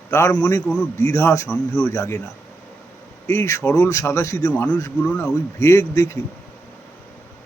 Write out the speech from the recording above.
তার মনে কোনো দ্বিধা সন্দেহ জাগে না। এই সরল সাদাসিধে মানুষগুলো না ওই ভেগ দেখে।